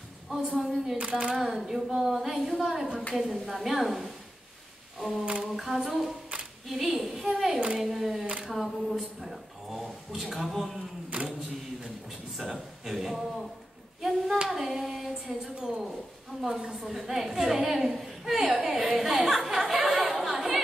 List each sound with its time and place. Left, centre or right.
0.6 s single-lens reflex camera: centre
0.9 s a sound: right
1.3 s humming: centre
1.6 s a woman's voice: centre
4.9 s a sound: centre
5.4 s humming: centre
6.7 s speech: centre
7.2 s humming: centre
7.7 s a woman's voice: centre
12.4 s a woman's voice: centre
14.0 s humming: centre
16.8 s a woman's voice: centre